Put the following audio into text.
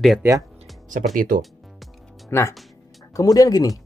Date ya. Seperti itu. Nah, kemudian gini.